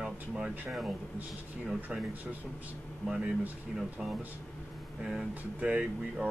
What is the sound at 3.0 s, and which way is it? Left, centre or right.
Speech, centre.